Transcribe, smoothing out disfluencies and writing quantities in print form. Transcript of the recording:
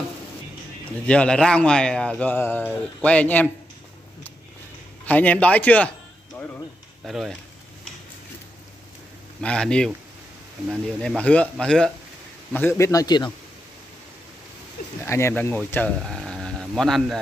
Giờ là ra ngoài quay anh em. Hai anh em đói chưa? Đói rồi. Đói rồi. Mà Niu, mà Niu này, mà Hứa, mà Hứa, mà Hứa biết nói chuyện không? Anh em đang ngồi chờ món ăn.